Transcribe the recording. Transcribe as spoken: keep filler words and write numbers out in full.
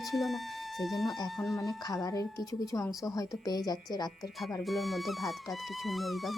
ছিল না, সেই জন্য এখন মানে খাবারের কিছু কিছু অংশ হয়তো পেয়ে যাচ্ছে। রাত্রের খাবারগুলোর মধ্যে ভাত টাত কিছু মুড়ি বা।